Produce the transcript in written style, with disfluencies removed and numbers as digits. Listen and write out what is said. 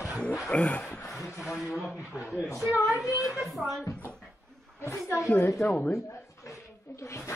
Is this the one you were looking for? Should I be at the front? Yeah, go on then. Okay.